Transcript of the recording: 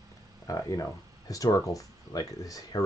You know, historical, like